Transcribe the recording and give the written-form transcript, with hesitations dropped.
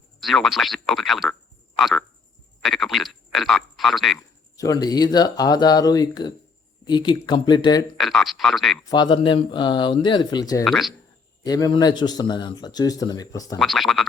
01 slash open calendar. Aadhaar. Edit completed. Edit box. Father's name. చూడండి, ఆధారు ఈకి completed. Edit box. Father's name. Father name ఉంది, అది fill చేయాలి. Address. ఏమేమి ఉన్నాయో చూస్తున్నాను, దాంట్లో చూపిస్తున్నా మీకు ప్రస్తుతానికి. 1/100.